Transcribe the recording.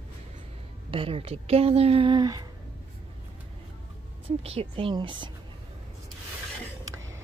Better Together. Some cute things.